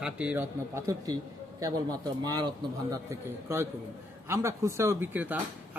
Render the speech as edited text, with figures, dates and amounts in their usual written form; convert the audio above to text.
খাঁটি রত্ন পাথরটি কেবলমাত্র মা রত্ন ভান্ডার থেকে ক্রয় করুন। আমরা খুচরা ও বিক্রেতা।